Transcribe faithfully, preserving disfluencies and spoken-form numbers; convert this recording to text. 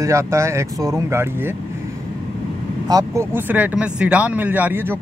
जाता है, ex showroom गाड़ी ये आपको उस रेट में सीडान मिल जा रही है जो।